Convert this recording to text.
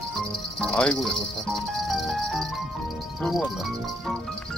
아이고야, 좋다. 끌고 간다.